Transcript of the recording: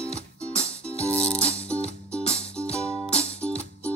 (no speech)